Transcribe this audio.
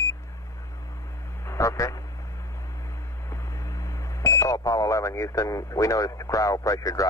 Okay. Oh, Apollo 11, Houston, we noticed cryo pressure drop.